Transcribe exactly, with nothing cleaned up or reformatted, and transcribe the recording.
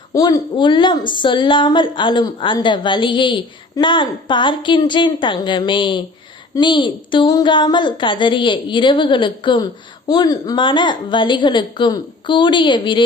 உன் உள்ளம் சொல்லாமல் அழும் அந்த வலியை நான் பார்க்கின்றேன் தங்கமே. நீ தூங்காமல் கதறிய இரவுகளுக்கும் உன் மன வலிகளுக்கும் கூடிய விரை.